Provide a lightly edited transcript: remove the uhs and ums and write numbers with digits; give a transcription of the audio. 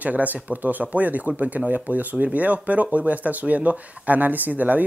Muchas gracias por todo su apoyo. Disculpen que no había podido subir videos, pero hoy voy a estar subiendo análisis de la Biblia.